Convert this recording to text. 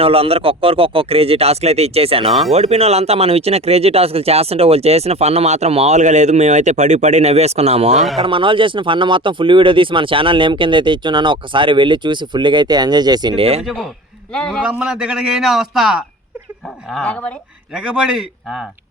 వాళ్ళందరికి ఒక్కొక్కరికి ఒక్కొక్క క్రేజీ టాస్క్లు అయితే ఇచ్చేసాను. ఓడిపోయిన వాళ్ళంతా మనం ఇచ్చిన క్రేజీ టాస్క్లు చేస్తుంటే వాళ్ళు చేసిన ఫన్ మాత్రం మామూలుగా లేదు. మేమైతే పడి పడి నవ్వేసుకున్నాము. ఇక్కడ మన వాళ్ళు చేసిన ఫన్ మొత్తం ఫుల్ వీడియో తీసి మన ఛానల్ నేమ్ కింద అయితే ఇచ్చున్నాను. ఒక్కసారి వెళ్ళి చూసి ఫుల్ గా అయితే ఎంజాయ్ చేసింది. చెప్పు, నువ్వు రమ్మన్న దిగడికైనా వస్తా. ఎగబడి.